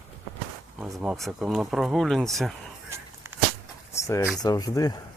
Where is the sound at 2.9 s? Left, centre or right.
Centre.